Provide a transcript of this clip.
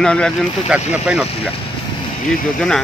ତ ଚାଷୀଙ୍କ ପାଇଁ ନଥିଲା। ଏ ଯୋଜନା।